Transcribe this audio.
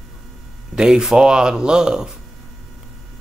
They fall out of love.